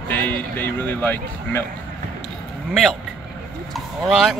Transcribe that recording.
They really like milk. Milk. All right.